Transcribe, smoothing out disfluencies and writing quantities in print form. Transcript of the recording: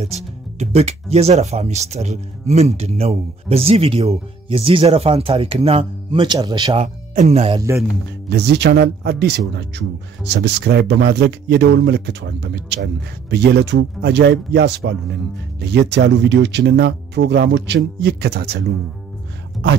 ድብቅ የዘረፋ ሚስጥር ምንድን ነው? በዚህ ቪዲዮ የዚህ ዘረፋን ታሪክና መጨረሻ እናያለን። ለዚህ ቻናል አዲስ የሆናችሁ subscribe በማድረግ የደውል ምልክቷን በመጫን በየዕለቱ አጃይብ ያስባሉንን ለየት ያሉ ቪዲዮዎችንና ፕሮግራሞችን ይከታተሉ።